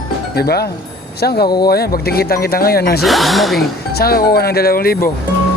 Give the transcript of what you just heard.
Di ba? Saan ka kukuha yan? Pag tikitan kita ngayon ng smoking, saan ka kukuha ng 2,000?